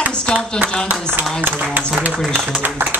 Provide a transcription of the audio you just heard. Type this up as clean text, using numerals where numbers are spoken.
Stomped on Jonathan's lines around, so I feel pretty shitty.